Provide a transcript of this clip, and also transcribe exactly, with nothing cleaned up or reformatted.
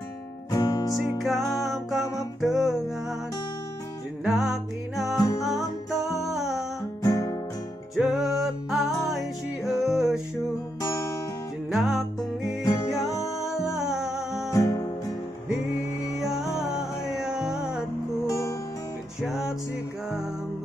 Sikam kamaptengan, jenak inam amta. Jet ai si esyum, jenak pengipiala. Nia ayatku, kensyat sikam.